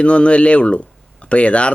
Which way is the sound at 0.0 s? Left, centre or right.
Left.